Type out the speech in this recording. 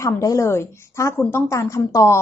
ทำได้เลย ถ้าคุณต้องการคำตอบ